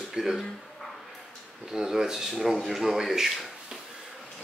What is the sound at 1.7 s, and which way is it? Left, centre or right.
Speech, centre.